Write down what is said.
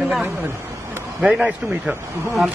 Very nice to meet her.